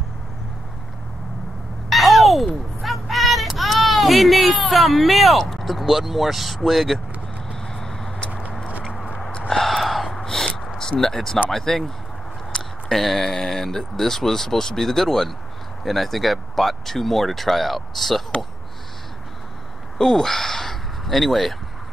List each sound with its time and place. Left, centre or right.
1.9 s a sound: centre
5.5 s speech: centre
7.6 s vehicle: centre
8.3 s a sound: right
9.5 s gasp: centre
9.8 s gasp: centre
10.1 s gasp: centre
10.8 s speech: centre
12.8 s speech: centre
20.1 s speech: centre